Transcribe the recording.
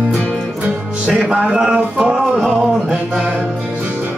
Save my love for loneliness.